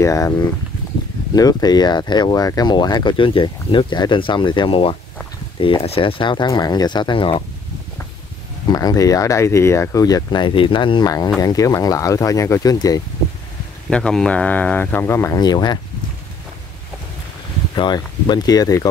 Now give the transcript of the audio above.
Nước thì theo cái mùa ha cô chú anh chị, nước chảy trên sông thì theo mùa thì sẽ 6 tháng mặn và 6 tháng ngọt. Mặn thì ở đây thì khu vực này thì nó mặn dạng kiểu mặn lợ thôi nha cô chú anh chị, nó không có mặn nhiều ha. Rồi bên kia thì cô.